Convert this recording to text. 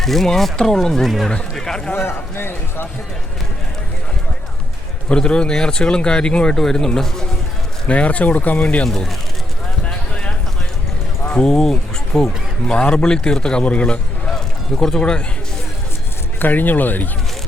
ഇത് മാത്രമുള്ളെന്ന് തോന്നുന്നു ഇവിടെ. ഓരോരുത്തർ നേർച്ചകളും കാര്യങ്ങളുമായിട്ട് വരുന്നുണ്ട്. നേർച്ച കൊടുക്കാൻ വേണ്ടിയാന്ന് തോന്നുന്നു. പൂവും പുഷ്പവും മാർബിളിൽ തീർത്ത കബറുകൾ. ഇത് കുറച്ചുകൂടെ കഴിഞ്ഞുള്ളതായിരിക്കും.